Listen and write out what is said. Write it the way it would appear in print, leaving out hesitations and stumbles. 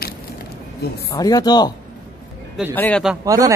ありがとう。大丈夫です。ありがとう。またね。